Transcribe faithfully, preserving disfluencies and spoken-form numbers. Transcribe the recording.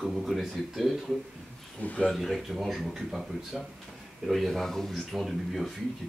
Que vous connaissez peut-être. Je trouve qu'indirectement, je m'occupe un peu de ça. Et alors, il y avait un groupe justement de bibliophiles qui